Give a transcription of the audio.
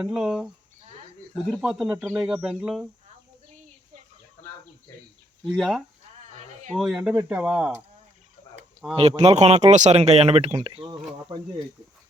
బెండలు ముదిరిపోతున్నట్టున్నాయిగా బెండలు. ఇయా? ఓ ఎండబెట్టావా? విత్తనాలు కొనక్కర్లేదు సార్, ఇంకా ఎండబెట్టుకుంటే. ఓహో, ఆ పని చేయి అయితే.